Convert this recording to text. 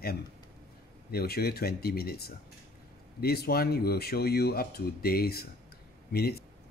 They will show you 20 minutes. This one will show you up to days, minutes.